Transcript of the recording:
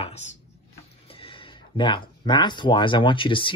Now, math-wise, I want you to see